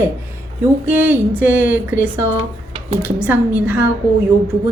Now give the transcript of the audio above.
요게 이제 그래서 이 김상민하고 요 부분.